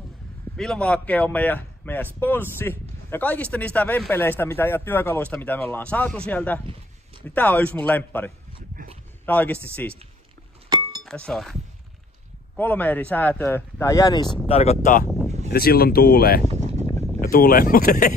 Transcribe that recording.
Milwaukee on meidän sponssi. Ja kaikista niistä vempeleistä ja työkaluista, mitä me ollaan saatu sieltä, niin tää on yksi mun lemppari. Tää on oikeesti siisti. Tässä on kolme eri säätöä. Tää jänis tarkoittaa, että silloin tuulee. Ja tuulee muuten.